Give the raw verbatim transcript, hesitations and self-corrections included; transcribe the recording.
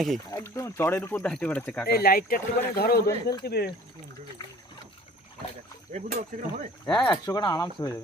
একদম চড়ের উপর দিয়ে হেঁটে বেড়াচ্ছে কাকা। এই লাইটটা একটুখানি ধরো, দম ফেলতে হবে। হ্যাঁ, একশো গ্রাম আরামসে হয়ে যাবে।